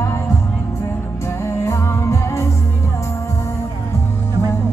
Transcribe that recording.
ไม่เอาไหนเลย